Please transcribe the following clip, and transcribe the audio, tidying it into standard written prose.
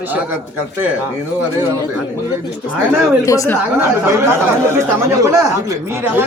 కరెక్టే, నేను అదే. ఆయన వెళ్ళిపోతాడు, ఆగనా? చెప్పండి. మీరు ఎలా?